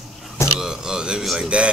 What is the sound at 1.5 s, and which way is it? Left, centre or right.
Speech, right.